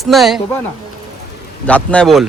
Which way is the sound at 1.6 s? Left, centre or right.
Centre.